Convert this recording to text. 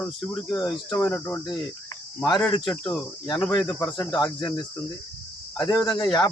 శివుడికి ఇష్టమైనటువంటి మారేడు చెట్టు 85% ఆక్సిజన్ ఇస్తుంది. అదేవిధంగా.